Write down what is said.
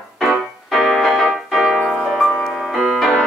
(no speech)